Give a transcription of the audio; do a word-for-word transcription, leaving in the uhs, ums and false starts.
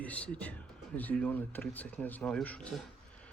десять, зелений тридцять, не знаю, що це.